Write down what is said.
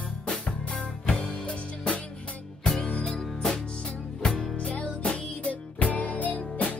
Questioning her good intention, Jody the bad.